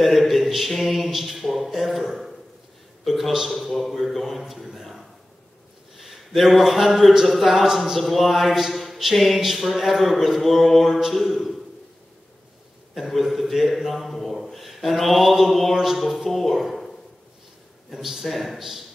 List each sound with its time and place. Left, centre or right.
0.0 s a man's voice: centre
13.1 s speech: centre
17.9 s speech: centre